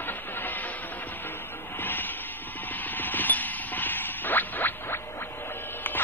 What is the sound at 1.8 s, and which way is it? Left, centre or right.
Vehicle, left.